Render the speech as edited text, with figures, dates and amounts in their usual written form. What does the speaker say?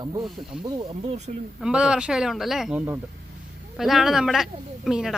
50 വർഷം, 50 വർഷം. 50 വർഷം ഉണ്ടല്ലേ? ഉണ്ട്. അപ്പൊ ഇതാണ് നമ്മുടെ മീനട.